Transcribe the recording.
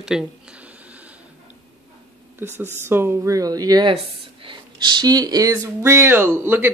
Thing. This is so real. Yes. She is real. Look at